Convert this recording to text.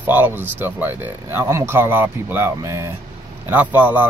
Followers and stuff like that. And I'm gonna call a lot of people out, man. And I follow a lot